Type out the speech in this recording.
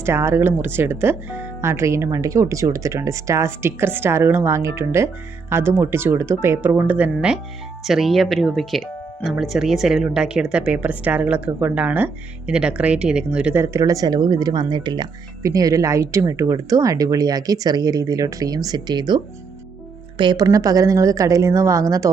സ്റ്റാറുകൾ മുറിച്ചെടുത്ത് ആ ട്രീന്റെ മണ്ടയ്ക്ക് ഒട്ടിച്ചു കൊടുത്തിട്ടുണ്ട്. സ്റ്റിക്കർ സ്റ്റാറുകളും വാങ്ങിയിട്ടുണ്ട്, അതും ഒട്ടിച്ചു കൊടുത്തു. പേപ്പർ കൊണ്ട് തന്നെ ചെറിയ രൂപയ്ക്ക് നമ്മൾ ചെറിയ ചിലവിലുണ്ടാക്കിയെടുത്ത പേപ്പർ സ്റ്റാറുകളൊക്കെ കൊണ്ടാണ് ഇത് ഡെക്കറേറ്റ് ചെയ്തേക്കുന്നത്. ഒരു തരത്തിലുള്ള ചിലവും ഇതിൽ വന്നിട്ടില്ല. പിന്നെ ഒരു ലൈറ്റും ഇട്ട് കൊടുത്തു, അടിപൊളിയാക്കി ചെറിയ രീതിയിലുള്ള ട്രീയും സെറ്റ് ചെയ്തു. പേപ്പറിന് പകരം നിങ്ങൾക്ക് കടയിൽ നിന്ന് വാങ്ങുന്ന